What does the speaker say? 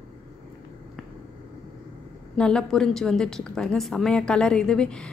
நல்லா பொரிஞ்சு வந்துட்டுருக்கு பாருங்கள். செமையாக கலர் இதுவே.